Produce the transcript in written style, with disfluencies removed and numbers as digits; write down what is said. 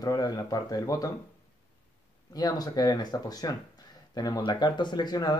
En la parte del botón y vamos a caer en esta posición. Tenemos la carta seleccionada.